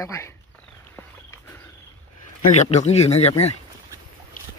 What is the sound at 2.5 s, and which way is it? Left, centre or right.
Speech, left.